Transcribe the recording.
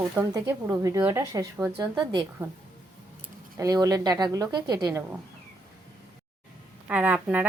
প্রথম থেকে পুরো ভিডিওটা শেষ পর্যন্ত দেখুন। তাহলে ওলের ডাঁটাগুলোকে কেটে নেব। আর আপনারা